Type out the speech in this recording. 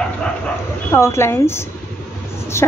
Outlines.